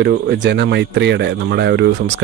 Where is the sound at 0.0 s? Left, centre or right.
Right.